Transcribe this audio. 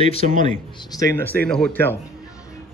Save some money. Stay in the hotel.